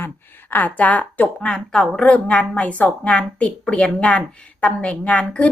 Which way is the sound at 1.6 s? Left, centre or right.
Centre.